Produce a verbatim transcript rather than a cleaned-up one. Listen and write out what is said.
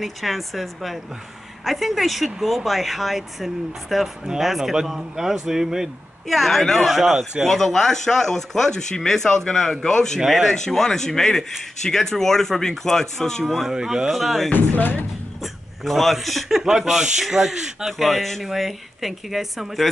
Chances, but I think they should go by heights and stuff in No, I don't know, basketball. But honestly, you made Yeah, I know. Yeah, I, did. Shots, yeah. Well, the last shot, it was clutch. If she missed, I was gonna go. If she made it, she won, and she made it. She gets rewarded for being clutch, so she won. There we go. Clutch. Clutch. Clutch. Clutch. Clutch. Clutch. Okay, Clutch. Anyway, thank you guys so much.